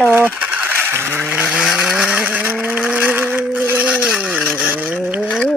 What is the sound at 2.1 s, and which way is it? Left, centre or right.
Vehicle, right.